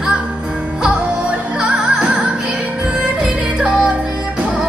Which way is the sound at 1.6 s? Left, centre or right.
Centre.